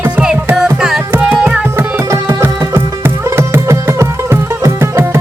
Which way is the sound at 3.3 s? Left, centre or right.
Right.